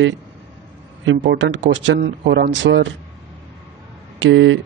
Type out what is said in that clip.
Important question और answer के।